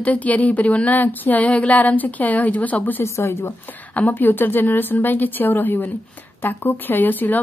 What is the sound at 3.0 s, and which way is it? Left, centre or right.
Speech, left.